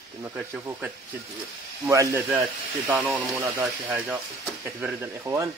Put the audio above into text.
كما كتشوفوا كتشد معلبات، شي دانون، مونادا، شي حاجة كتبرد الاخوان.